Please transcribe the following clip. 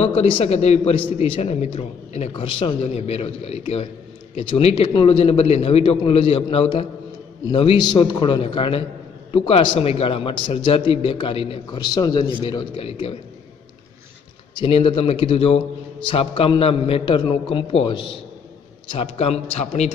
કરી શકે તેવી પરિસ્થિતિ છે ને મિત્રો, એને ઘર્ષણજન્ય બેરોજગારી કહેવાય. કે જૂની ટેકનોલોજીને બદલે નવી ટેકનોલોજી અપનાવતા નવી શોધખોળોને કારણે ટૂંકા સમયગાળા માટે સર્જાતી બેકારીને ઘર્ષણજન્ય બેરોજગારી કહેવાય. જેની અંદર તમને કીધું જો છાપકામના મેટરનું કમ્પોઝ, છાપકામ છાપણી.